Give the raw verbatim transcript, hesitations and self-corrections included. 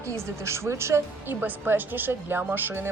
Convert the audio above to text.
Їздити швидше і безпечніше для машини.